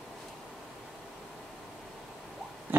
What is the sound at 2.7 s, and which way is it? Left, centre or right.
Pig, right.